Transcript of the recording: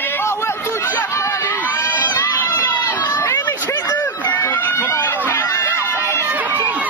Oh, well done, Jack Hardy! Hamish, hit them!